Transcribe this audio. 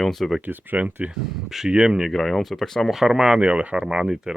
Takie sprzęty, przyjemnie grające. Tak samo Harmany, ale Harmany teraz.